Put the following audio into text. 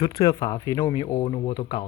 ชุดเสื้อฝาฟีโน่มีโอนูโวตัวเก่า